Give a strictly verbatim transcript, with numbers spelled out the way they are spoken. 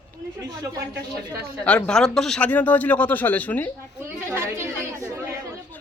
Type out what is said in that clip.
আর ভারতবর্ষ স্বাধীনতা হয়েছিল কত সালে শুনি?